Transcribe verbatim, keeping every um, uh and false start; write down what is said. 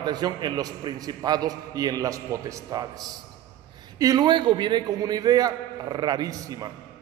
Atención en los principados y en las potestades. Y luego viene con una idea rarísima.